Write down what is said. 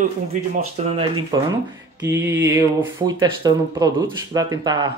Um vídeo mostrando aí limpando, que eu fui testando produtos para tentar